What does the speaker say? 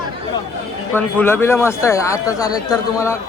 पण फुलं बिलं मस्त आहे. आता चालेल तर तुम्हाला.